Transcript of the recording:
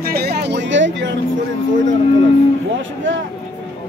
17,5 so'raymiz, o'ylanib qolasiz. Boshida.